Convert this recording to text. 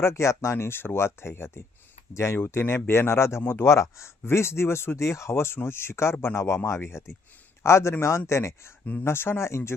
નરક યાતનાની શરૂઆત થઈ હતી, જ્યાં યુવતીને બે નરાધમો દ્વારા 20 દિવસ સુધી હવસનો શિકાર બનાવવામાં આવી હતી. આ દરમિયાન તેને નશાના ઇન્જેક્શન.